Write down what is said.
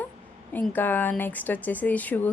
ఇంకా నెక్స్ట్ వచ్చేసి షూస్.